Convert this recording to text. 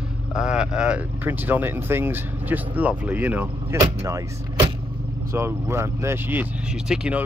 printed on it and things. Just lovely, you know, just nice. So there she is. She's ticking over.